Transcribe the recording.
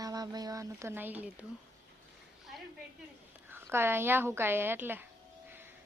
નાવા બેવાનું તો નાઈ લીધું. અહીંયા હુકાય એટલે.